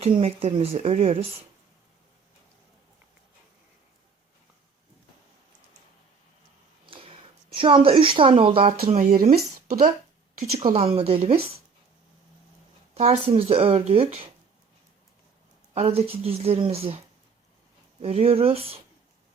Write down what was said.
Bütün ilmeklerimizi örüyoruz. Şu anda 3 tane oldu artırma yerimiz. Bu da küçük olan modelimiz. Tersimizi ördük. Aradaki düzlerimizi örüyoruz.